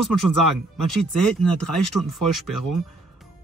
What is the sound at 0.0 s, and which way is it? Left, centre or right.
Speech, right.